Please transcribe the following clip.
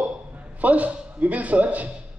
First, we will search.